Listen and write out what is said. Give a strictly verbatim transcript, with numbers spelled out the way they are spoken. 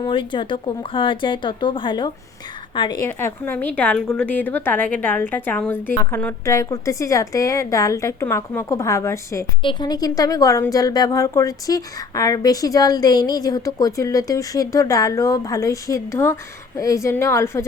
মরিচ যত কম খাওয়া যায় তত ভালো। আর এখন আমি ডালগুলো দিয়ে দেবো। তার আগে ডালটা চামচ দিয়ে মাখানোর ট্রাই করতেছি যাতে ডালটা একটু মাখো মাখো ভাব আসে। এখানে কিন্তু আমি গরম জল ব্যবহার করেছি, আর বেশি জল দেইনি, যেহেতু কচুরলতিও সিদ্ধ ডালও ভালোই সিদ্ধ, এই জন্য অল্প।